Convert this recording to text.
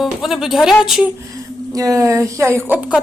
Вони будуть гарячі, я їх обкатаю.